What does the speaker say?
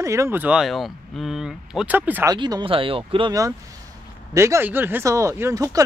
이런 거 좋아요. 어차피 자기 농사예요. 그러면 내가 이걸 해서 이런 효과를